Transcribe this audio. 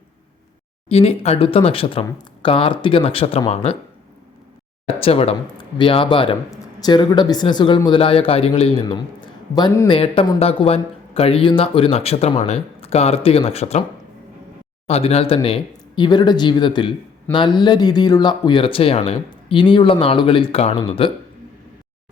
ഇനി അടുത്ത നക്ഷത്രം കാർത്തിക നക്ഷത്രമാണ്. കച്ചവടം, വ്യാപാരം, ചെറുകിട ബിസിനസ്സുകൾ മുതലായ കാര്യങ്ങളിൽ നിന്നും വൻ നേട്ടമുണ്ടാക്കുവാൻ കഴിയുന്ന ഒരു നക്ഷത്രമാണ് കാർത്തിക നക്ഷത്രം. അതിനാൽ തന്നെ ഇവരുടെ ജീവിതത്തിൽ നല്ല രീതിയിലുള്ള ഉയർച്ചയാണ് ഇനിയുള്ള നാളുകളിൽ കാണുന്നത്.